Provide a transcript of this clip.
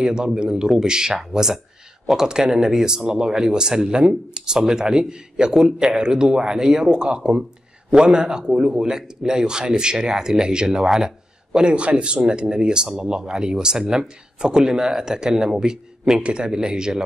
ضرب من ضروب الشعوذة. وقد كان النبي صلى الله عليه وسلم صليت عليه يقول: اعرضوا علي رقاكم، وما أقوله لك لا يخالف شريعة الله جل وعلا ولا يخالف سنة النبي صلى الله عليه وسلم، فكل ما أتكلم به من كتاب الله جل.